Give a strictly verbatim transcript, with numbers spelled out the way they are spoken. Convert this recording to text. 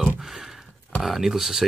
Uh, needless to say,